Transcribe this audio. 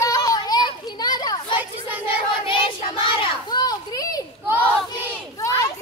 हो एक ही नारा, स्वच्छ सुंदर हो देश हमारा। Go green, go clean, go.